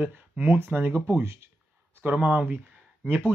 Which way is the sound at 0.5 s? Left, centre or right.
Right.